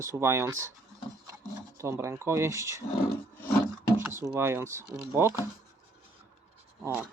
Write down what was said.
Przesuwając tą rękojeść, przesuwając w bok. O.